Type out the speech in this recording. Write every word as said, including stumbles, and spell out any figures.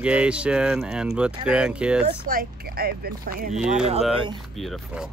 Irrigation and with the And I grandkids. look like I've been playing in the water all You look day. beautiful.